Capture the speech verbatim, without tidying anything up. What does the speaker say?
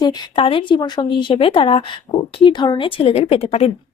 যে তাদের জীবনসঙ্গী হিসেবে তারা কী ধরনের ছেলেদের পেতে পারেন।